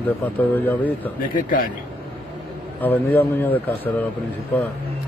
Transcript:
De Pato de Bellavista. ¿De qué calle? Avenida Núñez de Cáceres, la principal.